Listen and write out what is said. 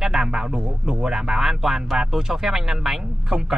Đã đảm bảo đủ đảm bảo an toàn và tôi cho phép anh lăn bánh, không cần.